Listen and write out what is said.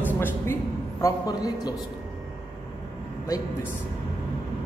Must be properly closed like this.